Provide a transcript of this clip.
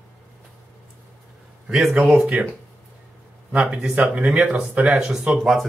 Вес головки на 50 мм составляет 620